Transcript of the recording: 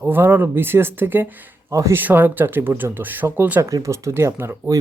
Overall BCS থেকে office সহায়ক চাকরি পর্যন্ত সকল চাকরির প্রস্তুতি আপনার ওই।